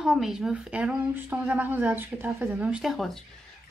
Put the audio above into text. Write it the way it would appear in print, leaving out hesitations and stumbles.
Marrom mesmo, eram uns tons amarronzados que eu tava fazendo, uns terrosos.